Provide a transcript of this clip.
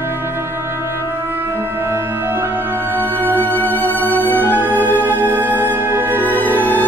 (no speech)